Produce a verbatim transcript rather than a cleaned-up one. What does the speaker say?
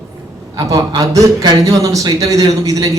അപ്പോൾ അത് കഴിഞ്ഞ് വന്നുകൊണ്ട് സ്ട്രേറ്റ് ഇത് എഴുതുമ്പോൾ ഇതിലെനിക്ക്.